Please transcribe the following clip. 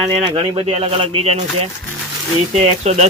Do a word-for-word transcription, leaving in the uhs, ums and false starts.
એના ઘણી બધી અલગ અલગ ડિઝાઇનો છે. એ છે એકસો દસ.